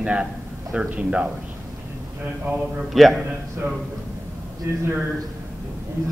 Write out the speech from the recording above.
That $13. Can I follow up real quick on that? So is there